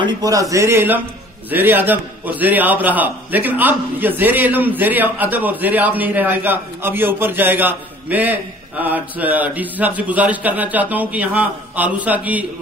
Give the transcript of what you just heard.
बांडीपोरा ज़ेर इल्म, ज़ेर अदब और ज़ेर आब रहा, लेकिन अब ये ज़ेर इल्म, ज़ेर अदब और ज़ेर आब नहीं रहेगा, अब ये ऊपर जाएगा। मैं डीसी साहब से गुजारिश करना चाहता हूँ कि यहाँ आलूसा की।